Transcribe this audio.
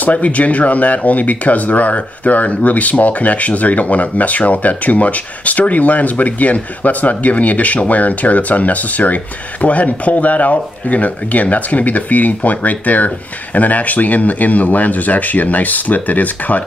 Slightly ginger on that only because there are really small connections there. You don't want to mess around with that too much. Sturdy lens, but again, let's not give any additional wear and tear that's unnecessary. Go ahead and pull that out. You're gonna, again, that's gonna be the feeding point right there. And then actually in the lens, there's actually a nice slit that is cut.